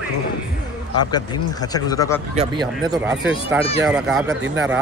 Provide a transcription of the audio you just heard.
आपका दिन अच्छा गुजरा होगा, क्योंकि अभी हमने तो रात से स्टार्ट किया और अगर आपका दिन है रात।